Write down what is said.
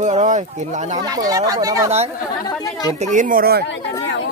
Rồi, kín lại nắm bữa đó, bữa đó vào đấy. Kín từng ít một rồi.